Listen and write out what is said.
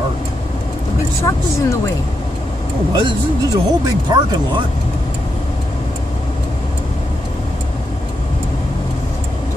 The big truck was in the way. Oh, well, there's a whole big parking lot.